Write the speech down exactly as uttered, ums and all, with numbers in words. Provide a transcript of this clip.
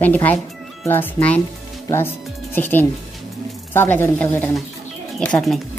Twenty five plus nine plus sixteen सबलाई जोडौँ क्यालकुलेटरमा एकसटमै।